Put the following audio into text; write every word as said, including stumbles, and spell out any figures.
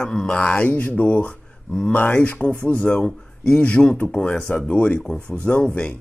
Mais dor, mais confusão, e junto com essa dor e confusão vem